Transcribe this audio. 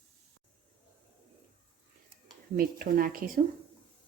મીઠું નાખીશું.